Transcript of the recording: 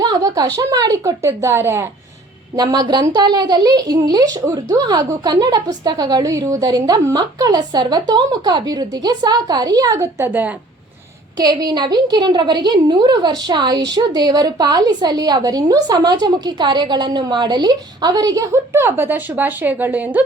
ಅವಕಾಶ ಮಾಡಿಕೊಟ್ಟಿದ್ದಾರೆ. ನಮ್ಮ ಗ್ರಂಥಾಲಯದಲ್ಲಿ ಇಂಗ್ಲಿಷ್, ಉರ್ದು ಹಾಗೂ ಕನ್ನಡ ಪುಸ್ತಕಗಳು ಇರುವುದರಿಂದ ಮಕ್ಕಳ ಸರ್ವತೋಮುಖ ಅಭಿವೃದ್ಧಿಗೆ ಸಹಕಾರಿಯಾಗುತ್ತದೆ. ಕೆವಿ ನವೀನ್ ಕಿರಣ್ ರವರಿಗೆ 100 ವರ್ಷ ಆಯುಷು ದೇವರು ಪಾಲಿಸಲಿ. ಅವರಿನ್ನೂ ಸಮಾಜಮುಖಿ ಕಾರ್ಯಗಳನ್ನು ಮಾಡಲಿ. ಅವರಿಗೆ ಹುಟ್ಟುಹಬ್ಬದ ಶುಭಾಶಯಗಳು ಎಂದು.